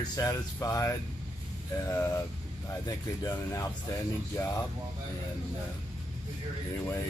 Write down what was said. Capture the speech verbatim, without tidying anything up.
Satisfied. Uh, I think they've done an outstanding job, and uh, anyway.